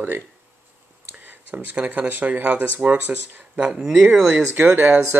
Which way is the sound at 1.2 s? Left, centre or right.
Right.